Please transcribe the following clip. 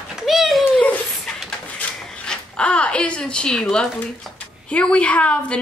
Minis! Ah, isn't she lovely? Here we have the